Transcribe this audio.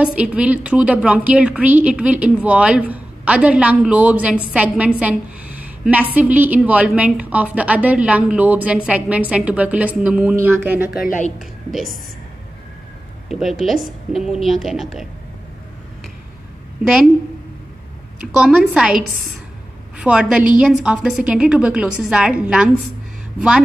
It will, through the bronchial tree, it will involve other lung lobes and segments, and massively involvement of the other lung lobes and segments, and tuberculous pneumonia can occur like this. Tuberculous pneumonia can occur. Then common sites for the lesions of the secondary tuberculosis are lungs. One